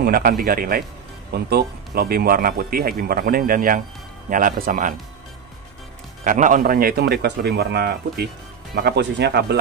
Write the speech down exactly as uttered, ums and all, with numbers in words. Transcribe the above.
Menggunakan tiga relay untuk low beam warna putih, high beam warna kuning, dan yang nyala bersamaan. Karena ownernya itu merequest low beam warna putih, maka posisinya kabel.